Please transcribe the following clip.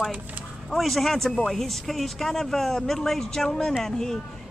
Oh, he's a handsome boy. He's kind of a middle-aged gentleman, and he